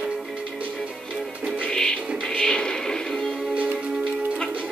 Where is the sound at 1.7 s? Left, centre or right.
Centre.